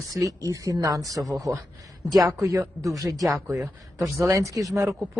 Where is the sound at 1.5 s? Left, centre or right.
Right.